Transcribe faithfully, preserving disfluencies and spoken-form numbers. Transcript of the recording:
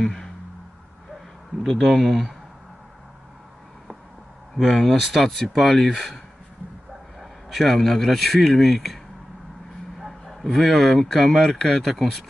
Do domu. Byłem na stacji paliw. Chciałem nagrać filmik. Wyjąłem kamerkę taką z